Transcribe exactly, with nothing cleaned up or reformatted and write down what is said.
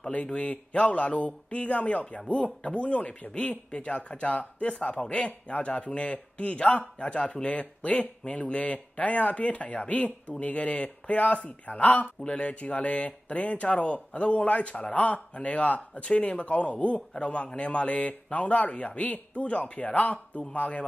ပလိတ်တွေရောက်လာလို့တီးကမရောက်ပြန်ဘူး။ တပူးညွန့်နေဖြစ်ပြီး ပြကြခတ်ကြသစ္စာဖောက်တယ်။ ညာကြဖြူနဲ့တီးကြ ညာကြဖြူလဲသေး မင်းလူလဲတန်ရာအပြင်းထန်ရပြီး သူနေခဲ့တဲ့ဖျားစီပြန်လာ။ ဦးလဲလဲကြီးကလည်းတရင်ကြတော့ အသဝန်လိုက်ချလာတာ။ ငနေကအခြေအနေမကောင်းတော့ဘူး။ အဲ့တော့မှ ငနေမှလည်းနောင်တတွေရပြီး သူ့ကြောင့်ဖြစ်ရတာ သူမှားခဲ့